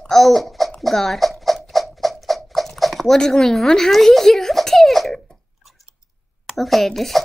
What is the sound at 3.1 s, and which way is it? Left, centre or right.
Speech, centre.